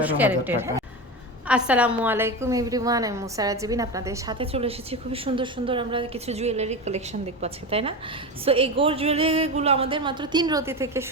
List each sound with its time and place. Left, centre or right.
0.0 s a woman's voice: centre